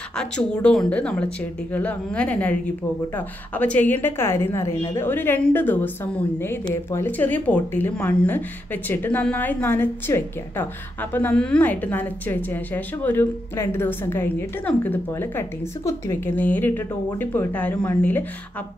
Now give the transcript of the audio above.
ആ ചൂടുകൊണ്ട് നമ്മളെ ചെടികൾ അങ്ങനെ തന്നെ അഴുകിപ്പോകും കേട്ടോ. അപ്പോൾ ചെയ്യേണ്ട കാര്യം എന്ന് പറയുന്നത്, ഒരു 2 ദിവസം മുന്നേ ഇതേപോലെ ചെറിയ പോട്ടിൽ മണ്ണ് വെച്ചിട്ട് നന്നായി നനച്ച് വെക്കുക കേട്ടോ. അപ്പോൾ നന്നായിട്ട് നനച്ച് വെച്ചതിന് ശേഷം ഒരു 2 ദിവസം കഴിഞ്ഞിട്ട് നമുക്കിതുപോലെ കട്ടിങ്സ് കുത്തി വെക്കാം. നേരിട്ടിട്ട് ഓടിപ്പോയിട്ട് ആ ഒരു മണ്ണിൽ.